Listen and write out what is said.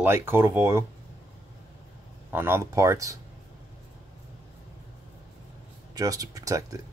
Light coat of oil on all the parts just to protect it.